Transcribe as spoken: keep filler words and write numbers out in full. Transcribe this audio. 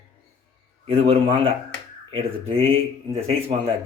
இது ஒரு மாங்காய் எடுத்துட்டு இந்த சைஸ் மாங்காய்.